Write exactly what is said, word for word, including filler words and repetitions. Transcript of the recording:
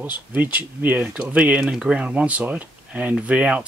V, yeah, got V in and ground on one side and V out.